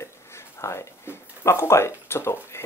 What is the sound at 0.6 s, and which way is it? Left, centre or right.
Speech, left.